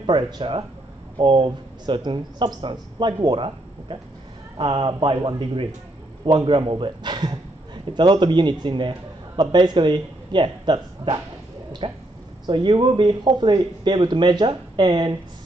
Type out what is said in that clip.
Temperature of certain substance, like water, okay, by 1 degree, 1 gram of it. It's a lot of units in there, but basically, yeah, that's that, okay? So you will be hopefully be able to measure and